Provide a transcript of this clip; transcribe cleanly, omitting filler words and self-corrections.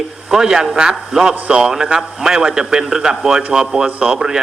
ก็ยังรับรอบ2นะครับไม่ว่าจะเป็นระดับปวช ปวสปริญญา